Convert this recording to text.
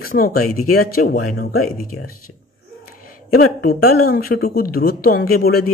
নৌকা এদিকে যাচ্ছে, ওয়াই নৌকা এদিকে আসছে। এবার টোটাল অংশটুকু দূরত্ব অঙ্কে বলে দিয়ে।